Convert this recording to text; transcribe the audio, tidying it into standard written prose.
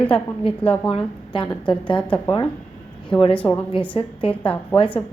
तेल तापून घेतलं आपण, त्यानंतर त्यात आपण हे वडे सोडून घ्यायचे. तेल तापवायचं.